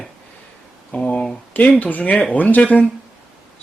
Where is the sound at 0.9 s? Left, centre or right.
Left.